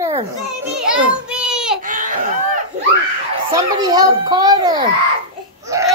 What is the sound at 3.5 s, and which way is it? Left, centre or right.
Speech, centre.